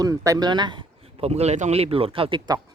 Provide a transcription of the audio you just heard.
เต็มแล้วนะ ผมก็เลยต้องรีบโหลดเข้า TikTok.